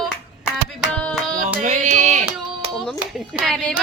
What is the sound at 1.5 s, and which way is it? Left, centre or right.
Carnatic music, right.